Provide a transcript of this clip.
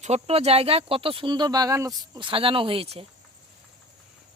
ছোট্ট জায়গায় কত সুন্দর বাগান সাজানো হয়েছে।